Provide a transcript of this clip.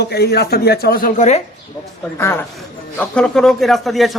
এই রাস্তা দিয়ে চলাচল করে, হ্যাঁ, লক্ষ লক্ষ লোক এই রাস্তা দিয়ে।